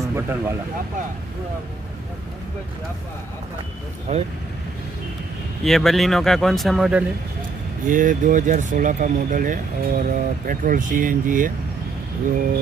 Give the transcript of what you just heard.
Button वाला। ये Baleno का कौन सा मॉडल है? ये 2016 का मॉडल है और पेट्रोल CNG है। वो।